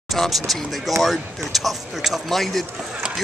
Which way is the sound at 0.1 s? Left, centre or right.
Centre.